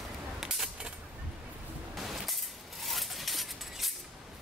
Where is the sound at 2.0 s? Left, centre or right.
Centre.